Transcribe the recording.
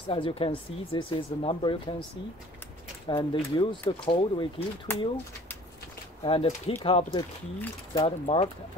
As you can see, this is the number you can see, and use the code we give to you and pick up the tea that marked.